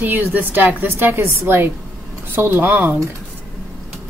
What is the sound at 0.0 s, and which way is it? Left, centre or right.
A woman's voice, right.